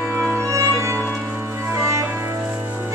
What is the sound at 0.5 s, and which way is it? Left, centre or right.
Music, right.